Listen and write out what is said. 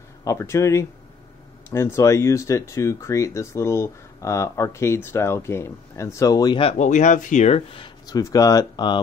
opportunity. And so I used it to create this little arcade style game. And so what we have here is we've got